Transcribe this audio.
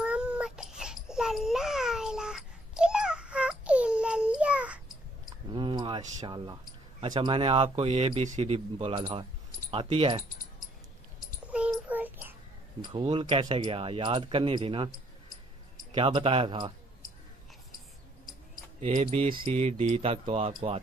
माशाअल्लाह। अच्छा, मैंने आपको ABCD बोला था, आती है? नहीं, भूल गया। भूल कैसे गया? याद करनी थी ना। क्या बताया था? ABCD तक तो आपको आती।